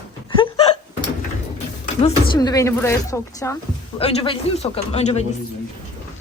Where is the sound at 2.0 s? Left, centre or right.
Centre.